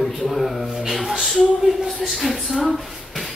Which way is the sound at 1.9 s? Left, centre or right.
Centre.